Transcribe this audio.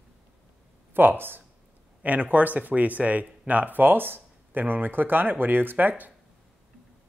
False. And of course, if we say not false, then when we click on it, what do you expect?